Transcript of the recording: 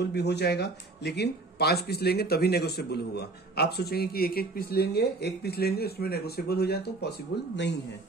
भी हो जाएगा, लेकिन 5 पीस लेंगे तभी नेगोशिएबल होगा। आप सोचेंगे कि एक एक पीस लेंगे, एक पीस लेंगे उसमें नेगोशिएबल हो जाए, तो पॉसिबल नहीं है।